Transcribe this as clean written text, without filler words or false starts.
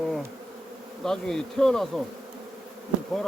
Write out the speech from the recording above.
나중에 태어나서 이 벌.